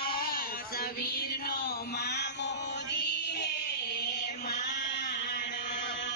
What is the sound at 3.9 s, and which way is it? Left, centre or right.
Music, left.